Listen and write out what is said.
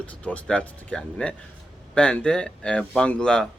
Tuttu, hostel tuttu kendine. Ben de Bangla.